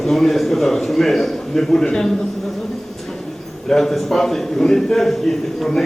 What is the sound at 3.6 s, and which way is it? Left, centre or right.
A man's voice, centre.